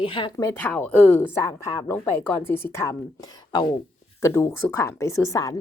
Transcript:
ฮักแม่เฒ่า สร้างภาพลงไปก่อนสิข้าม เอากระดูกสุข้ามไปสุสาน